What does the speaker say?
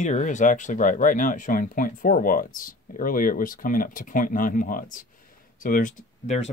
Meter is actually right. Right now it's showing 0.4 watts. Earlier it was coming up to 0.9 watts. So there's a